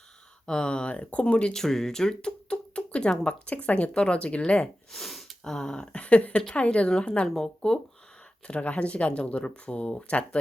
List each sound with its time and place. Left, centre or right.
0.4 s speech: centre
1.6 s a sound: centre
3.2 s speech: left
4.9 s a sound: centre
5.5 s speech: centre
7.3 s speech: centre
8.4 s speech: left